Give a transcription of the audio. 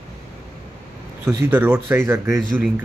So see, the lot size are gradually increasing.